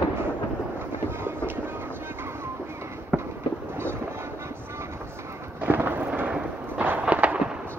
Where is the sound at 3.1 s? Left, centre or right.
Centre.